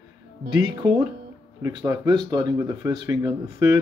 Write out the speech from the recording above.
D chord looks like this, starting with the first finger on the third.